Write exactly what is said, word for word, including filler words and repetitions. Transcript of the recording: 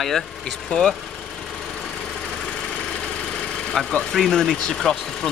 Is poor. I've got three millimeters across the front.